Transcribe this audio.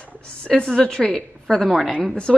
This is a treat for the morning. This is